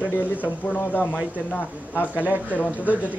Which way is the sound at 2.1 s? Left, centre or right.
Right.